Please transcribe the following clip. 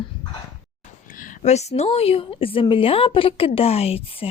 Весною земля прокидається.